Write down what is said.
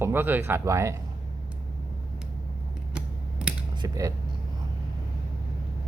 ผมก็เคยขัดไว้ 11